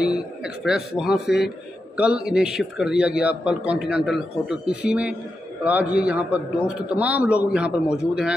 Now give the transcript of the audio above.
Express, वहाँ से कल इन्हें शिफ्ट कर दिया गया Perl continental hotel PC में। और आज ये यहाँ पर दोस्त तमाम लोग यहाँ पर मौजूद हैं।